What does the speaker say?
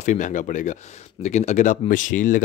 महंगा पड़ेगा। लेकिन अगर आप मशीन लगा